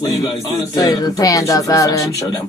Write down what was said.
You guys did Throws his hand up at her. Showdown.